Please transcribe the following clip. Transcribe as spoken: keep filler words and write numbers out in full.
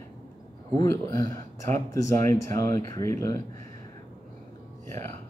Who uh, top design talent create? Yeah.